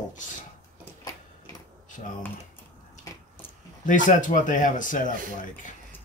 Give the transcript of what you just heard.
So, at least that's what they have it set up like.